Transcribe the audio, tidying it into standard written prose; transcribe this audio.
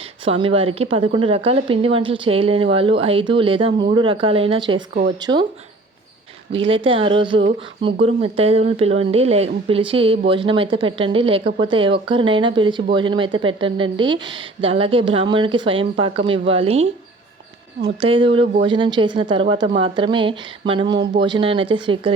స్వామివారికి 11 రకాల పిండి వంటలు చేయలేని వాళ్ళు 5 లేదా 3 రకాలైనా చేసుకోవచ్చు. వీలైతే ఆ రోజు ముగ్గురు ముత్తైదువులను పిలవండి, పిలిచి భోజనం అయితే పెట్టండి. లేకపోతే ఒక్కరినైనా పిలిచి భోజనం అయితే పెట్టండి. అలాగే బ్రాహ్మణునికి స్వయం పాకం ఇవ్వాలి. ముత్తైదువులు భోజనం చేసిన తర్వాత మాత్రమే మనము భోజనాన్ని అయితే.